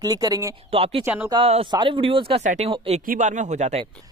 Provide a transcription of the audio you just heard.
Click करेंगे तो आपके चैनल का सारे वीडियोस का सेटिंग एक ही बार में हो जाता है।